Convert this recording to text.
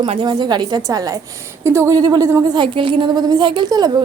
মাঝে মাঝে গাড়িটা চালায়, কিন্তু ওকে যদি বলি তোমাকে সাইকেল কিনে দেবো, তুমি সাইকেল চালাবে?